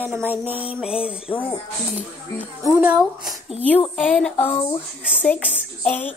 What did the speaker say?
And my name is Uno, UNO 68.